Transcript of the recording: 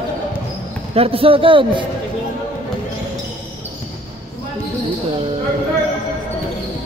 30 seconds. Shooter.